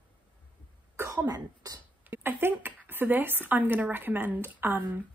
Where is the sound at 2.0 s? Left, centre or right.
Right.